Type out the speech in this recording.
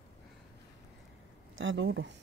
Está duro.